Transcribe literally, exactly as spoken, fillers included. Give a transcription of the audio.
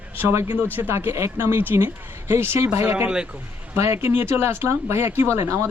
সবাই কিন্তু হচ্ছে তাকে এক নামেই চিনে। এই সেই ভাইয়াকে ভাইয়াকে নিয়ে চলে আসলাম। ভাইয়া কি বলেন আমাদের?